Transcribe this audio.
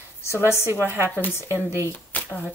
So let's see what happens in the